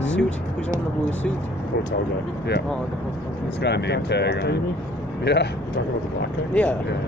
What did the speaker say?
Suit. Who's on the blue suit? Hotel guy. Yeah. Oh, the hotel. He's got a name tag on. You mean? Yeah. You talking about the black guy? Yeah. Yeah.